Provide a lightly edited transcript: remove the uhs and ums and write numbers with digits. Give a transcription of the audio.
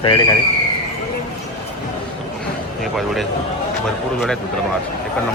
त्या ठिकाणी हे पहा जोडे, भरपूर जोड्या आहेत मित्रांनो आज. एक.